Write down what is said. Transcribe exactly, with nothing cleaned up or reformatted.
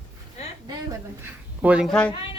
ได้เหมือน หัวจิงไข่